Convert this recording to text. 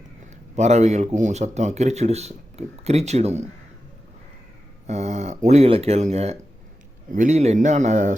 பறவைகள் கூவும் சத்தம், கிரிச்சிடும் ஒலிகளை கேளுங்க. வெளியில் என்னென்ன.